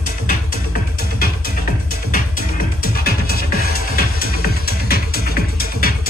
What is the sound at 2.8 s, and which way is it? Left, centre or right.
Music, left.